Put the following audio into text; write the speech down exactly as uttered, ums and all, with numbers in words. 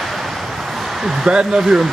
It's bad enough here in